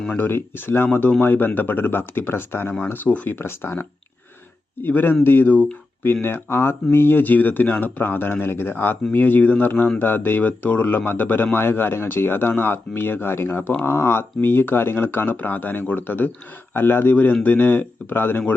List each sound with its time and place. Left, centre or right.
0.1 s speech: left
2.9 s speech: left